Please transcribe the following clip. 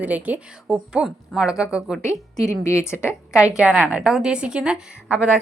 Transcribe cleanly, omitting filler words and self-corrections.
ഇതിലേക്ക് ഉപ്പും മുളകൊക്കെ കൂട്ടി തിരുമ്പി വെച്ചിട്ട് കഴിക്കാനാണ് കേട്ടോ ഉദ്ദേശിക്കുന്നത്. അപ്പോൾ.